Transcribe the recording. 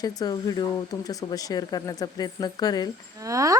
असेच व्हिडिओ तुमच्यासोबत शेअर करण्याचा प्रयत्न करेल.